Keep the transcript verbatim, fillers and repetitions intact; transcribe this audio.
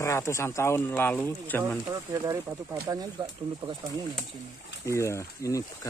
Ratusan tahun lalu zaman. Kalau dia dari batu batanya juga dulu bekas bangunan sini. Iya, ini bekas.